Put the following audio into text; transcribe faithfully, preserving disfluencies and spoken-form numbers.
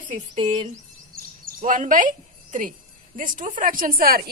fifteen, one by three. These two fractions are.